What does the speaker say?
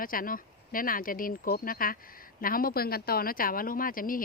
นาะจ้ะเนาะ และน่าจะดินกบนะคะ แล้วเฮามาเบิ่งกันต่อเนาะจ้ะว่าโลมาจะมี